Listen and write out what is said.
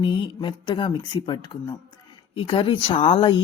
మెత్తగా మిక్సీ పట్టుకుందాం. ఈ కర్రీ చాలా